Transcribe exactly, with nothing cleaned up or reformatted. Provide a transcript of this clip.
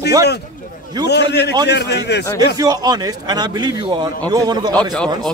What? You tell me honestly, if you are honest, and I believe you are, you are one of the honest okay, ones.